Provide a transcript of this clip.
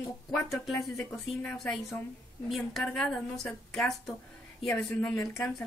Tengo 4 clases de cocina, o sea, y son bien cargadas, ¿no? O sea, gasto y a veces no me alcanza.